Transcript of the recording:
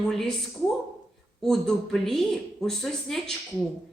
Ліску, у дуплі, у соснячку.